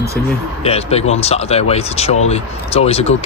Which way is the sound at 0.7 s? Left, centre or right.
Centre.